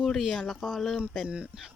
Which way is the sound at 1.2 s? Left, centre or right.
Right.